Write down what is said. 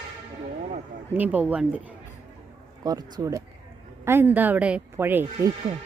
ഇനി പോവാണ്ട് കുറച്ചുകൂടെ. അതെന്താ അവിടെ പുഴയെ ലേക്കോ?